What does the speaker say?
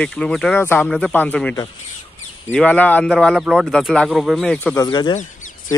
1 kilometre है और सामने से 500 मीटर। ये वाला अंदर वाला प्लॉट 10 लाख रुपए में 110 गज है।